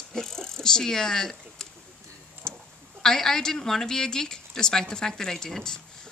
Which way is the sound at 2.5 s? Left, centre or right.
Centre.